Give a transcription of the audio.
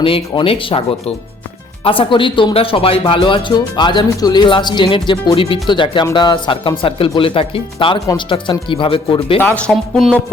অনেক অনেক স্বাগত। আশা করি তোমরা সবাই ভালো আছো। আজ আমি চলে ক্লাস 10-এর যে পরিবৃত্ত, যাকে আমরা সার্কাম সার্কেল বলে থাকি, তার কনস্ট্রাকশন কিভাবে করবে তার সম্পূর্ণ।